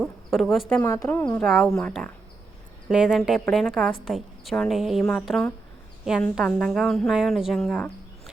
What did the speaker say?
పురుగు వస్తే మాత్రం రావు మాట, లేదంటే ఎప్పుడైనా కాస్తాయి. చూడండి, ఇవి మాత్రం ఎంత అందంగా ఉంటున్నాయో నిజంగా.